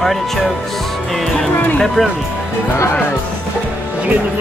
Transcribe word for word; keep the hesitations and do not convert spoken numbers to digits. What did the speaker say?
Artichokes and pepperoni. Pepperoni. Nice. Did you get